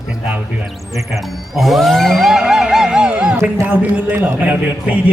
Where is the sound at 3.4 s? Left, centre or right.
Right.